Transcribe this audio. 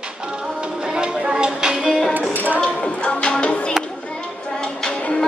Left, right, give it up, stop. I wanna see you left, right, get in my.